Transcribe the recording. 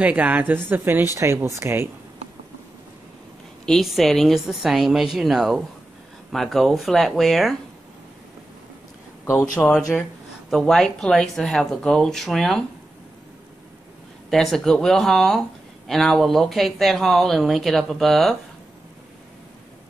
Okay guys, this is the finished tablescape. Each setting is the same, as you know. My gold flatware, gold charger, the white plates that have the gold trim. That's a Goodwill haul, and I will locate that haul and link it up above.